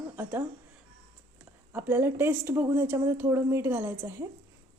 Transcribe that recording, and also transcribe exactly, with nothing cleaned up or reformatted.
आता आपल्याला टेस्ट बघून याच्यामध्ये थोडं मीठ घालायचं आहे.